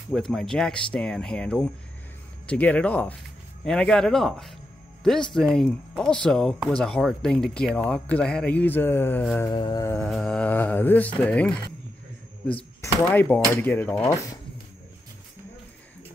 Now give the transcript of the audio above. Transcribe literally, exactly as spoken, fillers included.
with my jack stand handle to get it off. And I got it off. This thing also was a hard thing to get off because I had to use a this thing, this pry bar to get it off.